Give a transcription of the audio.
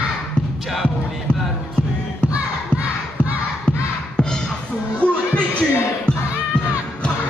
Ciao les malotrus. Un son rouleau de PQ.